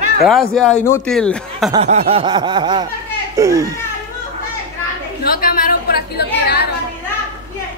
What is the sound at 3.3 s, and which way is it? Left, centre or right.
Speech, centre.